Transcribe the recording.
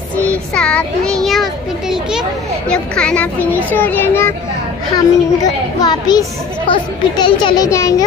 साथ में ही है हॉस्पिटल के। जब खाना फिनिश हो जाएगा हम वापस हॉस्पिटल चले जाएंगे।